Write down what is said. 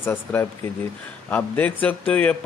Subscribe कीजिए। आप देख सकते हो ये।